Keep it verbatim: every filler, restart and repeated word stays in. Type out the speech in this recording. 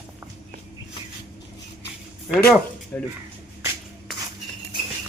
હેડો. હેડો.